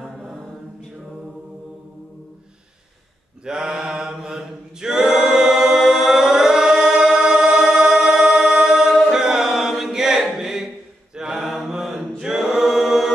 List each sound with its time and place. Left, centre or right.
3.4 s mantra: centre
10.3 s a sound: centre
11.1 s mantra: centre
12.2 s choir: centre